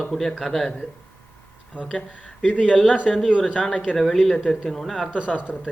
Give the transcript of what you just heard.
கூடிய கதை அது. ஓகே, இது எல்லாம் சேர்ந்து இவர் சாணக்கியரை வெளியில் திருத்தினோன்னே அர்த்த சாஸ்திரத்தை.